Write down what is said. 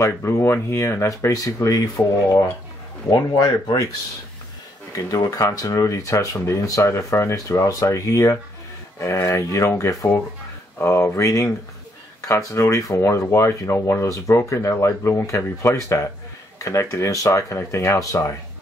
Light blue one here, and that's basically for one wire breaks. You can do a continuity test from the inside of the furnace to outside here, and you don't get full reading continuity from one of the wires. You know one of those is broken, that light blue one can replace that. Connected inside, connecting outside.